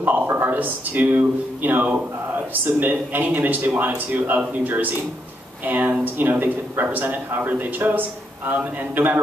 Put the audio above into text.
Call for artists to, submit any image they wanted to of New Jersey, and they could represent it however they chose. And no matter